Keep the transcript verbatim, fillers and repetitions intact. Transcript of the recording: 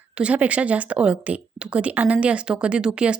तुझ्यापेक्षा जास्त ओळखते. तू कधी आनंदी असतो, कधी दुःखी असतो.